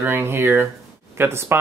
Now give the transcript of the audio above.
Ring here. Got the spine.